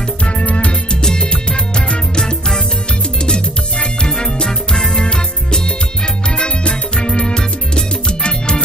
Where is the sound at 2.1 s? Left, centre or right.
Left.